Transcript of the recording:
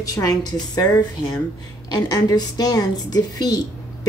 Trying to serve him and understands defeat.